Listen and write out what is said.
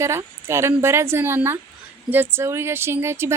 करा, कारण बऱ्याच जणांना ज्या चवळीच्या शेंगाची.